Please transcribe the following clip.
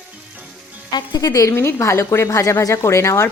1 থেকে 1.5 মিনিট ভালো করে ভাজা ভাজা করে নেওয়ার।